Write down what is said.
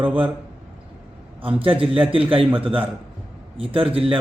बरोबर आमच्या जिल्ह्यातील काही मतदार इतर जिल्ह्या.